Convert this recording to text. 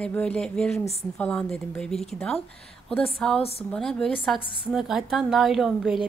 Böyle verir misin falan dedim, böyle bir iki dal. O da sağ olsun bana böyle saksısını, hatta naylon böyle.